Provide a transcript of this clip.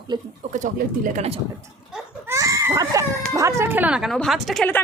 ওকে chocolate দিলে কেন? Chocolate ভাতটা খেলো না কেন? ভাতটা খেলে তো।